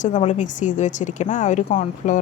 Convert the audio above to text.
നമ്മൾ മിക്സ് ചെയ്ത് വെച്ചിരിക്കുന്ന ആ ഒരു കോൺഫ്ലോർ.